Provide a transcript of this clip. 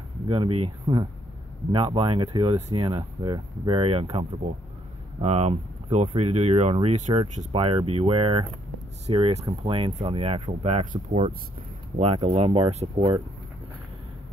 Going to be not buying a Toyota Sienna. They're very uncomfortable. Feel free to do your own research. Just buyer beware. Serious complaints on the actual back supports, lack of lumbar support.